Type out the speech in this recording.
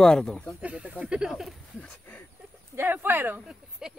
Eduardo. ¿Ya se fueron?